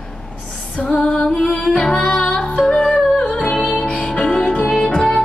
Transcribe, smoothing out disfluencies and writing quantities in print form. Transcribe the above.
そんな風に生きて。